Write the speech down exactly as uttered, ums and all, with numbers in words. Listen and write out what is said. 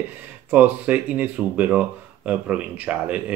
fosse in esubero eh, provinciale.